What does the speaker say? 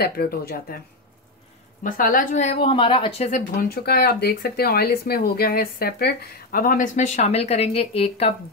Separate हो जाता है। मसाला जो है वो हमारा अच्छे से भुन चुका है, आप देख सकते हैं ऑयल इसमें हो गया है सेपरेट। अब हम इसमें शामिल करेंगे 1 कप।